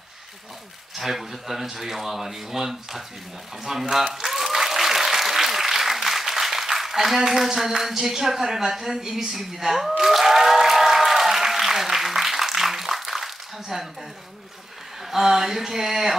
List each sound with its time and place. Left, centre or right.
0.9 s speech: centre
3.6 s applause: centre
15.0 s speech: centre